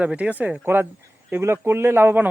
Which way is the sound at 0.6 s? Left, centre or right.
Right.